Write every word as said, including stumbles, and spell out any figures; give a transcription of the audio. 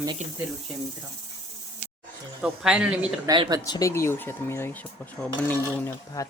મેં કીધેલું છે મિત્રો. તો ફાઇનલી મિત્રો, દાળ ભાત છડી ગયું છે, તમે જોઈ શકો છો, બની ગયું ને ભાત.